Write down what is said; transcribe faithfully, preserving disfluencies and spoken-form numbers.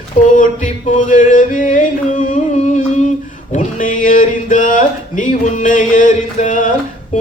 போற்றி புகழ வேண்டும். உன்னை அறிந்தால், நீ உன்னை அறிந்தால்.